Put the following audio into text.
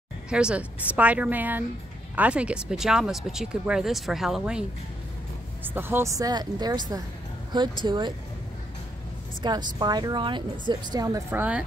Here's a Spider-Man. I think it's pajamas, but you could wear this for Halloween. It's the whole set, and there's the hood to it. It's got a spider on it, and it zips down the front.